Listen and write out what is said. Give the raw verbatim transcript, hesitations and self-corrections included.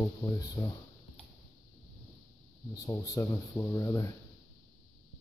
Whole place, so this whole seventh floor rather.